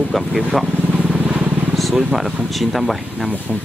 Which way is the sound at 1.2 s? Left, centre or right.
Right.